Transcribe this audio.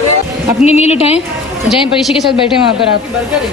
अपनी मील उठाएं, जाएं परीशी के साथ बैठे वहाँ पर आप।